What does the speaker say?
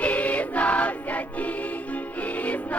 І завзяті, і.